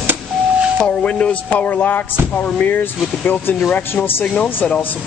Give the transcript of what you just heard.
Power windows, power locks, power mirrors with the built-in directional signals that also